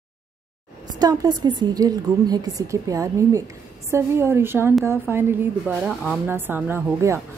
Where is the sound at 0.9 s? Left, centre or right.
Centre.